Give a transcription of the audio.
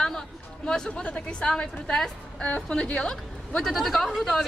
Може бути такий самий протест в понеділок. Будьте до такого готові.